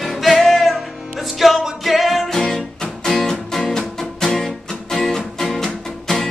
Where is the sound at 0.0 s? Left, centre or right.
Centre.